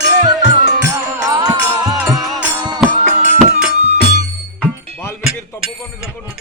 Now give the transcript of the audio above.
বাল্মীকির তপোবনে যখন।